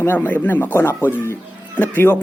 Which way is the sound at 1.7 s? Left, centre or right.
Left.